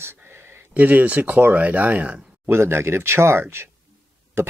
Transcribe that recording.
It is a chloride ion with a negative charge. The